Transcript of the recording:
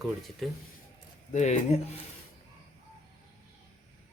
പിടിച്ചിട്ട് ഇത് കഴിഞ്ഞ്.